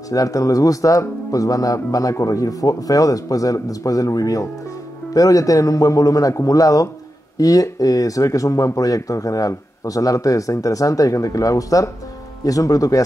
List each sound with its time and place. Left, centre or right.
0.1 s speech: left